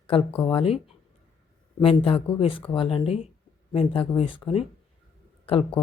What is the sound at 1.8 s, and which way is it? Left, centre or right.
Speech, left.